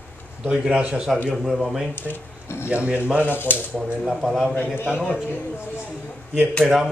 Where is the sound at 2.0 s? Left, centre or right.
Left.